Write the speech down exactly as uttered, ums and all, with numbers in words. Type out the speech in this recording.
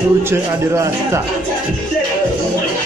Uche Adirasta.